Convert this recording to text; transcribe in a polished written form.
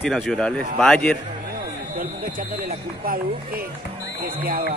Multinacionales, Bayer. Y todo el mundo echándole la culpa a Duque, que es que a